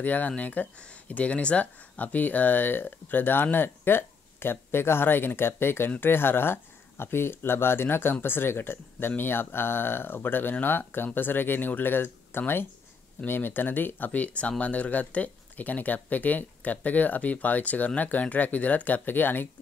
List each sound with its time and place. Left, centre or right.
0.0 s speech: left